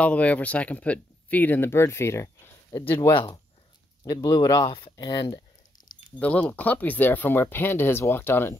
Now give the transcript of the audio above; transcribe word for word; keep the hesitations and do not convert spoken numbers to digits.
All the way over so I can put feed in the bird feeder. It did well. It blew it off, and the little clumpies there from where Panda has walked on it.